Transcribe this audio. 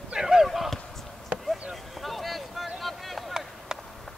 Not bad, Smart, not bad, Smart.